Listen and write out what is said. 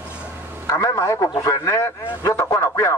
Quand même haiko gouverneur ndio atakuwa nakuya.